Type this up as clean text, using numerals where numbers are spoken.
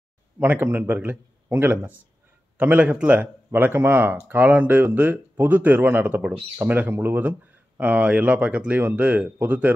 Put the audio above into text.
வணக்கம் நண்பர்களே, உங்கள் எம்எஸ். தமிழகத்தில் வழக்கமாக காலாண்டு வந்து பொது தேர்வாக நடத்தப்படும். தமிழகம் முழுவதும் எல்லா பக்கத்துலேயும் வந்து பொது தேர்வு.